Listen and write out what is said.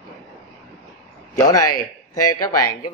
Chỗ này theo các bạn chúng.